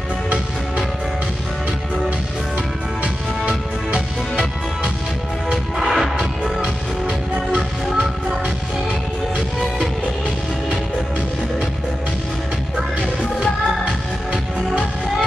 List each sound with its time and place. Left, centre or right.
3.0 s music: right
5.5 s music: centre
7.1 s music: centre